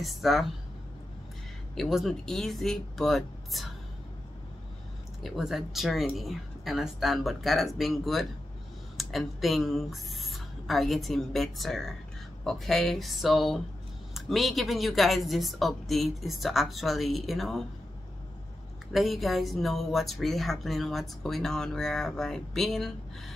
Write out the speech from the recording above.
It wasn't easy, but it was a journey, understand? But God has been good and things are getting better. Okay, so me giving you guys this update is to actually, you know, let you guys know what's really happening, what's going on, where have I been.